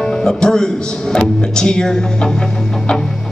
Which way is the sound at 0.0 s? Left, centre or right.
Centre.